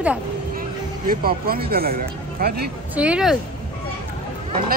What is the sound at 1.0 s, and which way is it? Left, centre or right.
Speech, right.